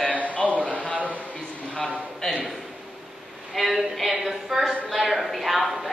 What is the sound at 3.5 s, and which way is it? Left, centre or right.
Speech, centre.